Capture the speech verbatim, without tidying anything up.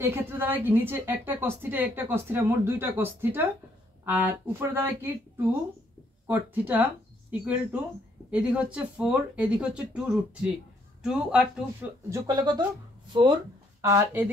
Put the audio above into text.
এক্ষেত্রে দাঁড়ায় কি নিচে একটা কস থিটা একটা কস থিটা মোট দুইটা কস থিটা আর উপরে দাঁড়ায় কি two cot theta equal to এদিক হচ্ছে ফোর এদিক হচ্ছে two root three two আর টু যোগ করলে কত ফোর আর এদিক।